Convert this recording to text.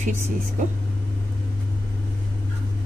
फिर से इसको।